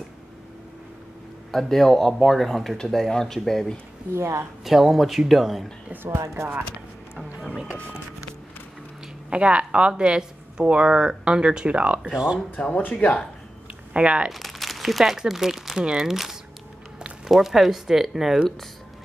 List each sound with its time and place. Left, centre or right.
1.5 s speech: centre
4.1 s a woman's voice: right
4.6 s speech: centre
6.0 s speech: right
9.3 s speech: right
12.6 s speech: left
13.9 s speech: centre
14.3 s speech: centre